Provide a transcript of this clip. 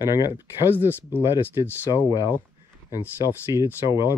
And I'm gonna, because this lettuce did so well and self-seeded so well,